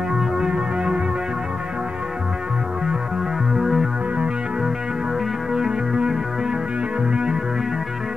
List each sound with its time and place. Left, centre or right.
0.1 s music: centre
3.5 s music: centre
5.5 s music: centre